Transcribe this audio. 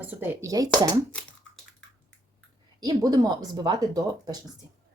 Сюди яйце і будемо взбивати до пишності.